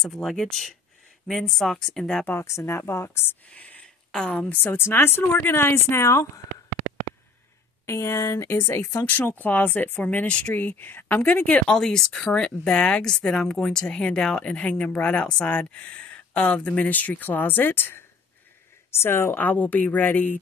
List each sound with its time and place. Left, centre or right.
0.0 s speech: centre
2.3 s speech: left
3.4 s speech: left
3.8 s a sound: centre
4.6 s speech: left
7.8 s speech: left
9.0 s speech: left
11.6 s speech: centre; by 20.3 s left